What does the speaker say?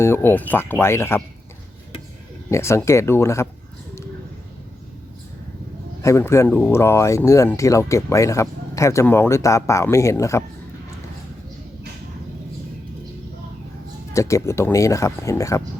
โอบฝักไว้นะครับ เนี่ยสังเกตดูนะครับ ให้เพื่อนๆดูรอยเงื่อนที่เราเก็บไว้นะครับ แทบจะมองด้วยตาเปล่าไม่เห็นนะครับ จะเก็บอยู่ตรงนี้นะครับ เห็นไหมครับ